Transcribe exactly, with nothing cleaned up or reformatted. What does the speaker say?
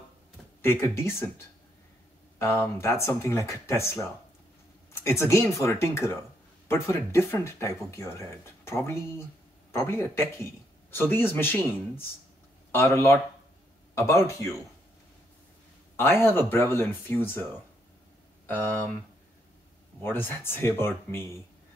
Take a decent. Um, that's something like a Tesla. It's again for a tinkerer, but for a different type of gearhead. Probably, probably a techie. So these machines are a lot about you. I have a Breville infuser. Um, what does that say about me?